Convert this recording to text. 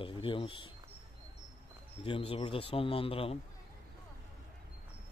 Videomuzu burada sonlandıralım.